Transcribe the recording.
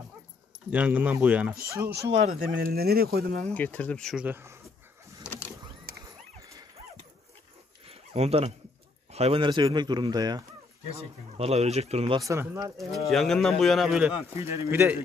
Yangından bu yana. Su vardı demin elimde. Nereye koydum ben onu? Getirdim şurada. Komutanım. Hayvan neresi ölmek durumunda ya. Gerçekten. Vallahi ölecek durumda baksana. Bunlar Yangından bu yana böyle. Bir de.